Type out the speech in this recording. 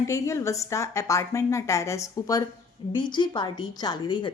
સેન્ટેરિયલ વસ્ટા એપાર્ટમેન્ટના terrace ઉપર DJ party ચાલી રહી હતી.